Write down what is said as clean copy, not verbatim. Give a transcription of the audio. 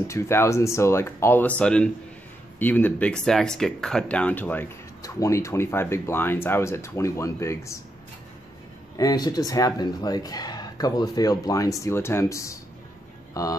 2,000. So like all of a sudden, even the big stacks get cut down to like 20, 25 big blinds. I was at 21 bigs. And shit just happened. Like a couple of failed blind steal attempts.